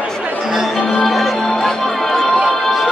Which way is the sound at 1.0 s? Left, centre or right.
Centre.